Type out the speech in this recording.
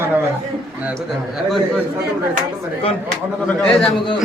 না, কোথায়? কোন, কোন? এই যে আমাকে।